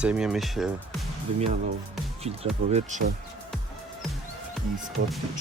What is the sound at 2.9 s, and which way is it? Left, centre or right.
Speech, right.